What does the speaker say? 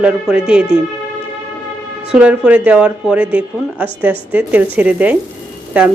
চুলার উপরে দিয়ে দিই। চুলার উপরে দেওয়ার পরে দেখুন আস্তে আস্তে তেল ছেড়ে দেয়। তা আমি